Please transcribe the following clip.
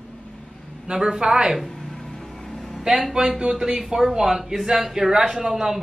Number 5. 10.2341 is an irrational number.